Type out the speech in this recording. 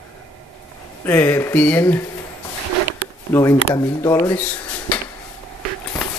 Piden $90.000.